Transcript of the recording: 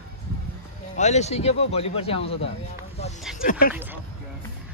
अहिले सिके पो भोलि पर्सि आउँछ त।